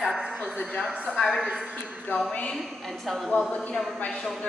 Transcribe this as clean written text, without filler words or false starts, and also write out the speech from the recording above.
Obstacles to jump, so I would just keep going And tell them. while looking over my shoulder.